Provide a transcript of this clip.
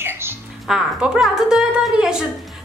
Ah, po pra, atë doja të arrija që.